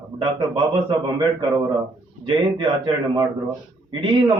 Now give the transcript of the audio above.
Doctor Baba Saheb Ambedkar ಅವರ ಜಯಂತಿ ಆಚರಣೆ ಮಾಡಿದ್ರು. ಇಡೀ ನಮ್ಮ.